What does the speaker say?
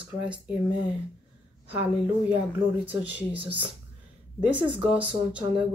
Christ. Amen. Hallelujah. Glory to Jesus. This is God's Son channel.